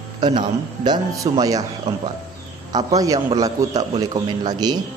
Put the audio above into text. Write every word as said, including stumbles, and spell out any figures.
enam dan Sumayyah empat. Apa yang berlaku tak boleh komen lagi.